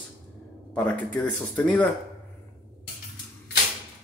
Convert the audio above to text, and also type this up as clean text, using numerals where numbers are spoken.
Para que quede sostenida.